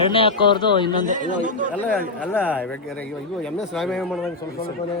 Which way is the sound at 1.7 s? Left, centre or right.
Centre.